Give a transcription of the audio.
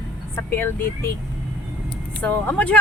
Sa PLDT. So, amo dya.